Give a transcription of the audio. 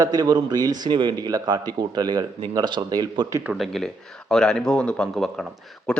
വെറും റീൽസിന് വേണ്ടിയുള്ള കാട്ടിക്കൂട്ടലുകൾ നിങ്ങളുടെ ശ്രദ്ധയിൽ പെട്ടിട്ടുണ്ടെങ്കിൽ ആ ഒരു അനുഭവം ഒന്ന് പങ്കുവെക്കണം.